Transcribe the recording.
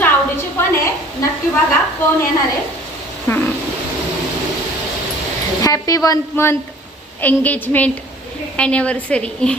आवडीची पण आहे, नक्की बघा कोण येणार आहे. Happy 1 month engagement anniversary.